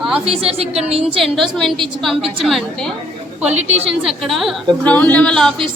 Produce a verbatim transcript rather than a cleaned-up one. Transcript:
Officers ఇక్కడ నుంచి endorsement ఇచ్చి పంపించమంటే, పొలిటీషియన్స్ అక్కడ ground level office.